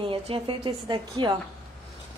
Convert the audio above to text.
Eu tinha feito esse daqui, ó.